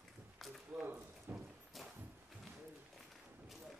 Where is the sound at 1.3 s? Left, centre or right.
Right.